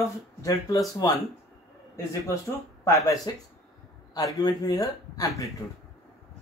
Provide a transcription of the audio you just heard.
Of z plus 1 is equals to pi by 6. Argument means here amplitude.